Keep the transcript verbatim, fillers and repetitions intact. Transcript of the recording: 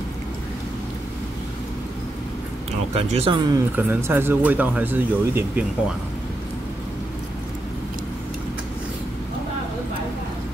哦，感觉上可能菜色味道还是有一点变化啊。